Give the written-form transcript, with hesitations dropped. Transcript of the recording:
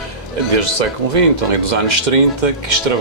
Desde o século XX, ali dos anos 30, que